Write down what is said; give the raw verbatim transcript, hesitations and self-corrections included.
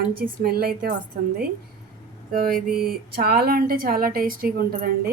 మంచి స్మెల్ అయితే వస్తుంది. సో ఇది చాలా అంటే చాలా టేస్టీగా ఉంటుందండి.